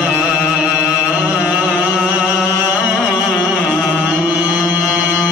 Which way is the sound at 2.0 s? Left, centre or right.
Centre.